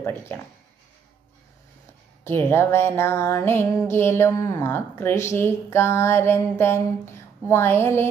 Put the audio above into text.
പഠിക്കണം. കിഴവനാണെങ്കിലും ആ കൃഷിക്കാരൻ തൻ വയലിൻ.